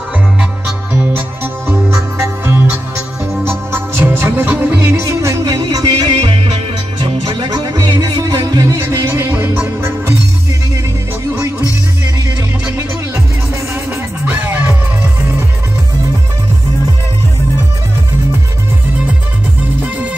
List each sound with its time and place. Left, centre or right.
1.1 s music: right
5.0 s music: right
5.4 s music: right
6.2 s music: right
13.8 s music: right
19.8 s music: centre